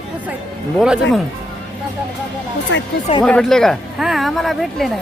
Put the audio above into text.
बोलायचं मग. खुश आहेत, खुश आहेत. तुम्हाला भेटले का? हा, आम्हाला भेटले ना.